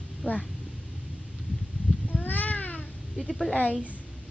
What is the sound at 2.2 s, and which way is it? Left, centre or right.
Cat, left.